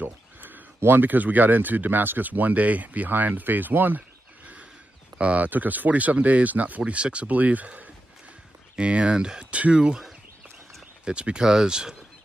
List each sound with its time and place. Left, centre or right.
0.0 s a sound: right
0.7 s speech: right
5.2 s speech: right
5.5 s speech: right
6.9 s speech: right
7.2 s speech: right
8.7 s speech: right
9.5 s speech: right
11.1 s speech: right